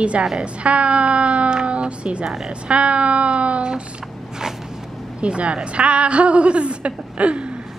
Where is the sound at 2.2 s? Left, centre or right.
Centre.